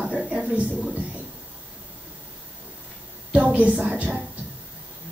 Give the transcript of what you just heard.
Every single day. Don't get sidetracked.